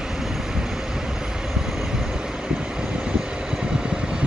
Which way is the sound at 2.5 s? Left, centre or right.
Right.